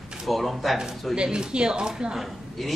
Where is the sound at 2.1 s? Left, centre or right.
Centre.